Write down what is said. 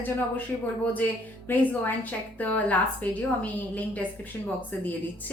জন্য অবশ্যই বলবো যে please go and check the last video, আমি লিঙ্ক ডেসক্রিপশন বক্সে দিয়ে দিচ্ছি।